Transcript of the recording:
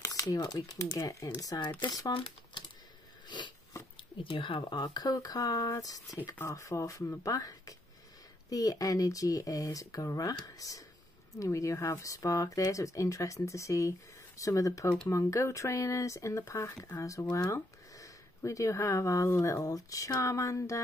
See what we can get inside this one. We do have our code cards. Take our four from the back. The energy is grass. And we do have Spark there, so it's interesting to see some of the Pokemon Go trainers in the pack as well. We do have our little Charmander.